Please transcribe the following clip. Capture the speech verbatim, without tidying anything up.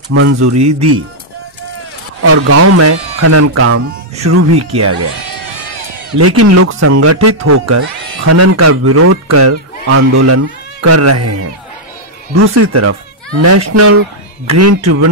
मंजूरी दी और गांव में खनन काम शुरू भी किया गया, लेकिन लोग संगठित होकर खनन का विरोध कर आंदोलन कर रहे हैं। दूसरी तरफ national green tribunal.